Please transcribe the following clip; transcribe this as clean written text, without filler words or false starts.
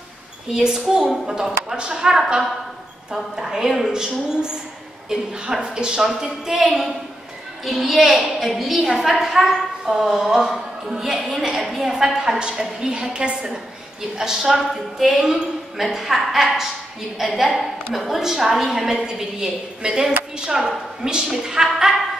هي سكون ما تعتبرش حركة. طب تعالوا نشوف الحرف الشرط الثاني، الياء قبليها فتحة. الياء هنا قبليها فتحة مش قبليها كسرة، يبقى الشرط الثاني ما تحققش، يبقى ده ما اقولش عليها مد بالياء، ما دام في شرط مش متحقق.